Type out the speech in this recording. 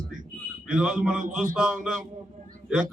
ఈ రోజు మనం చూస్తా ఉన్నాం.